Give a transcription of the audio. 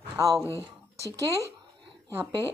आओगे, ठीक है। यहाँ पे।